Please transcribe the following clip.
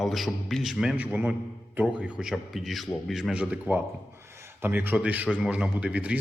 Але щоб більш-менш воно трохи хоча б підійшло, більш-менш адекватно. Там, якщо десь щось можна буде відрізати.